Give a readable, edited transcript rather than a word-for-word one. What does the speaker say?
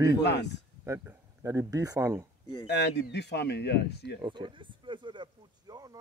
Bee. Land. Na the bee farming. Yes. And the bee farming, yes. Okay. So this place where they put, you all know.